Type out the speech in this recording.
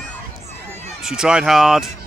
She tried hard.